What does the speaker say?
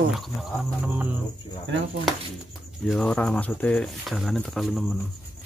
Mlaku-mlaku nemen-nemen. Kenapa? Ya ora, maksudnya jalannya terlalu nemen.